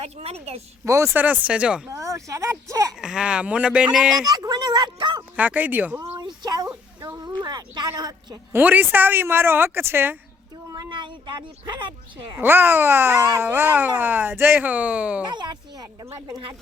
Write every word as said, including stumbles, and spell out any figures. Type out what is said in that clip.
મરી ગઈશ. બહુ સરસ છે જો. બહુ સરસ છે. હા, મોનાબેને. અરે મને વાત કહું. હા, કહી દ્યો. હું ઈચ્છાવું તો હું મા- તારો હક છે. હું રીસાવી મારો હક છે. તું મનાઈ તારી ફરજ છે. વાહ વાહ વાહ વાહ, જય હો. જય આશીર્વાદ. મારી બેન હાથ.